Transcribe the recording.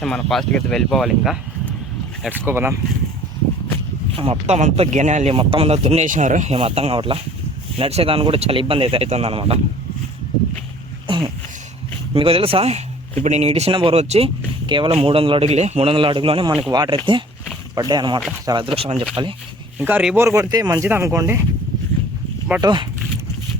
మన ఫాస్ట్గా అయితే వెళ్ళిపోవాలి. ఇంకా let's go పోదాం. మొత్తం అంతా గెనాలి, మొత్తం అంతా దున్నేసినారు, ఏం అర్థం కావట్లా. నడిచేదాన్ని కూడా చాలా ఇబ్బంది అయితే అవుతుంది అనమాట. మీకు తెలుసా, ఇప్పుడు నేను ఇడిచిన బోర్ వచ్చి కేవలం 300 అడుగులే. 300 అడుగులోనే మనకు వాటర్ అయితే పడ్డాయి అనమాట. చాలా అదృష్టం అని చెప్పాలి. ఇంకా రిబోర్ కొడితే మంచిది అనుకోండి, బట్.